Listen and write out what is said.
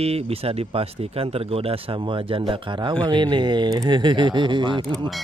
Bisa dipastikan tergoda sama janda Karawang ini. Ya, aman, aman.